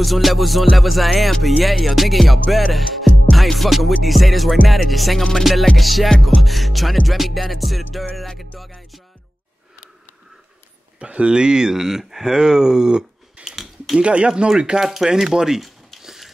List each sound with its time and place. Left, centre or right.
0.0 s music: centre
11.0 s speech: right
13.4 s a sound: right
13.9 s speech: right
14.8 s speech: centre
16.0 s ratchet: centre